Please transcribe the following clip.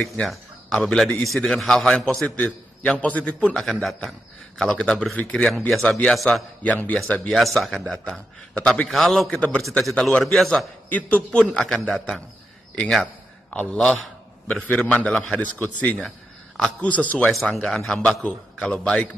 Sebaliknya, apabila diisi dengan hal-hal yang positif, yang positif pun akan datang. Kalau kita berpikir yang biasa-biasa, yang biasa-biasa akan datang. Tetapi kalau kita bercita-cita luar biasa, itu pun akan datang. Ingat, Allah berfirman dalam hadis qudsinya, "Aku sesuai sangkaan hambaku, kalau baik.